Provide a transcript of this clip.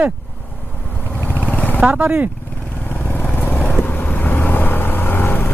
তাড়াতাড়ি।